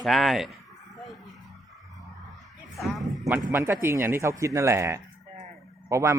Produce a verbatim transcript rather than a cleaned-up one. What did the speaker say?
ใช่ ได้อีก ยี่สิบสาม มันมันก็จริงอย่างที่เขาคิดนั่นแหละ ใช่ เพราะว่า